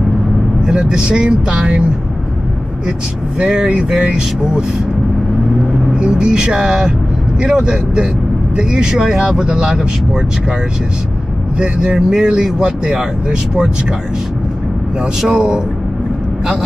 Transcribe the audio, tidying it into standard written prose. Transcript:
And at the same time, it's very, very smooth. Hindi siya, the issue I have with a lot of sports cars is they're merely what they are. They're sports cars. No, so, ang